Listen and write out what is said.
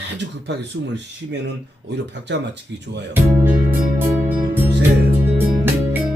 아주 급하게 숨을 쉬면은 오히려 박자 맞추기 좋아요. 둘, 셋, 넷.